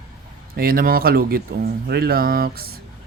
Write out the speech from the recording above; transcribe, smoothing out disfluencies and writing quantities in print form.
Ayan na mga kalugit, oh. Relax.